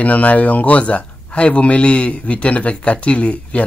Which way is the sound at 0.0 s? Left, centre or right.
Left.